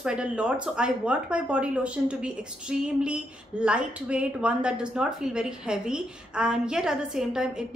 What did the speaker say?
Sweat a lot, so I want my body lotion to be extremely lightweight, one that does not feel very heavy, and yet at the same time it